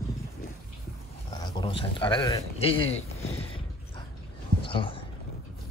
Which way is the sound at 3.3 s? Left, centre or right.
Centre.